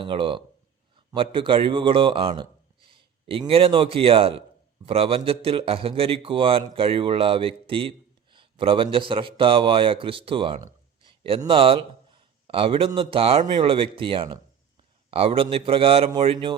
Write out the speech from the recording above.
മറ്റു കഴിവുകളോ ആണ്. ഇങ്ങനെ നോക്കിയാൽ പ്രപഞ്ചത്തിൽ അഹങ്കരിക്കുവാൻ കഴിവുള്ള വ്യക്തി പ്രപഞ്ച സ്രഷ്ടാവായ ക്രിസ്തുവാണ്. എന്നാൽ അവിടുന്ന് താഴ്മയുള്ള വ്യക്തിയാണ്. അവിടുന്ന് ഇപ്രകാരം മൊഴിഞ്ഞു.